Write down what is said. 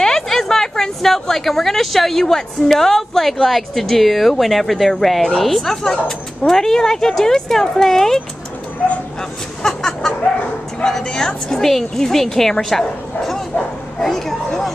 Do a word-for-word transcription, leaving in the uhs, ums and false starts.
This is my friend Snowflake, and we're gonna show you what Snowflake likes to do whenever they're ready. Snowflake. What do you like to do, Snowflake? Oh. Do you want to dance? He's being he's being camera shy. Come on. There you go. Come on.